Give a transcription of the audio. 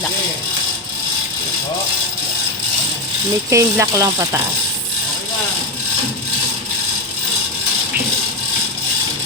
May chain block lang pataas.